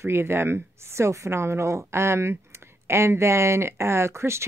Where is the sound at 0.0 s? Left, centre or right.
Right.